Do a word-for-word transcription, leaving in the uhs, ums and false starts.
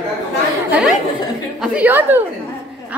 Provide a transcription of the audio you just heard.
असं यो तू.